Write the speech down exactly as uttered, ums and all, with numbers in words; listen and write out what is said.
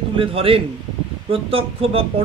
তুলে ধরেন। প্রত্যক্ষ বা।